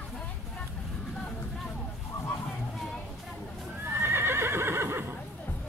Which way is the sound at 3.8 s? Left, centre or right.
Right.